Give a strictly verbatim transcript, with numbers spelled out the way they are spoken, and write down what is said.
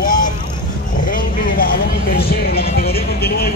Ronnie de Dajabón en tercero. La categoría continúa.